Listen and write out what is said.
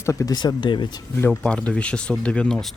159, леопардові 690.